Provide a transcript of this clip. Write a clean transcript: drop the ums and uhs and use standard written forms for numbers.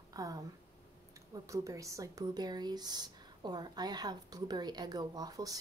What blueberries, like blueberries, or I have blueberry Eggo waffle.